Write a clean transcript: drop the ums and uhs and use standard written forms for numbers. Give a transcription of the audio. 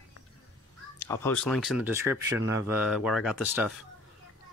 I'll post links in the description of where I got this stuff.